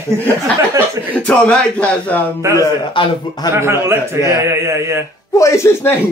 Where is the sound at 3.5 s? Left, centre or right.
Right.